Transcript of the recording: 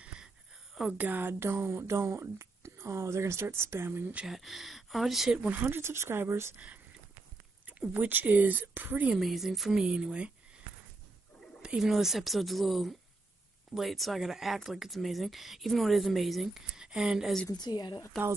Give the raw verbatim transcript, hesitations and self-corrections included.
Oh god, don't, don't. Oh, they're gonna start spamming chat. I just hit one hundred subscribers, which is pretty amazing for me anyway. Even though this episode's a little late, so I gotta act like it's amazing, even though it is amazing. And as you can see, I had a thousand.